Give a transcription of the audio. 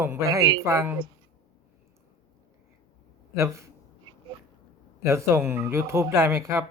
งไปให้ฟัง แล้ว เดี๋ยวส่ง YouTube ได้ไหมครับ?